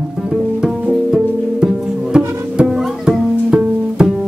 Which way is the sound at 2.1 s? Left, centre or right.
Centre.